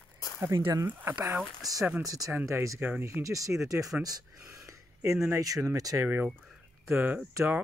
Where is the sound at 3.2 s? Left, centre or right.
Right.